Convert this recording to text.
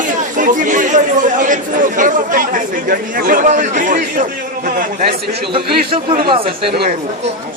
Тоді ми але це Дорвались до крісел. 10 чоловік, крісел дорвалися. Ініціативна група.